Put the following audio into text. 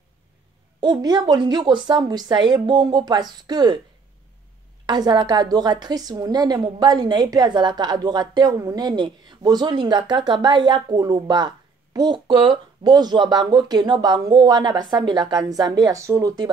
Ou bien bolingi kosambwisa ye bongo parce que azalaka adoratrice monene, mobali na ye mpe azalaka adorateur monene? Bozolinga kaka baya koloba pour que bozwa bango keno bango wana basambelaka Nzambe ya solo te.